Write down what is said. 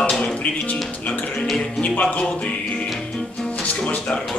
Домой прилетит на крыле непогоды, сквозь дороги.